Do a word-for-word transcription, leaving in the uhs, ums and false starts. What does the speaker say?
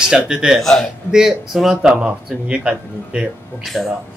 しちゃってて、はい。で、その後はまあ普通に家帰って寝て起きたら、